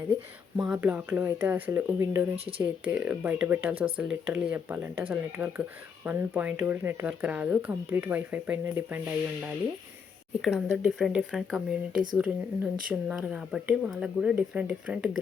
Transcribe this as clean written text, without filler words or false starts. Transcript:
మా బ్లాక్లో అయితే అసలు విండో నుంచి చేతి బయట పెట్టాల్సి వస్తుంది. లిటరల్లీ చెప్పాలంటే అసలు network one point కూడా నెట్వర్క్ రాదు. కంప్లీట్ వైఫై పైన డిపెండ్ అయ్యి ఉండాలి. ఇక్కడ అందరు different different communities నుంచి ఉన్నారు కాబట్టి వాళ్ళకు కూడా డిఫరెంట్ డిఫరెంట్.